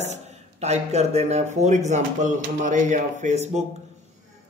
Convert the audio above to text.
Type कर देना है। फॉर एग्जांपल हमारे यहाँ फेसबुक।